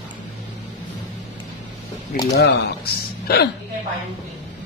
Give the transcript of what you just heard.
Relax.